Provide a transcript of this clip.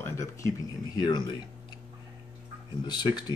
End up keeping him here in the 60.